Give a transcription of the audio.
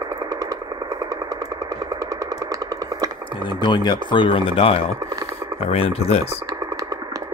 And then going up further on the dial, I ran into this.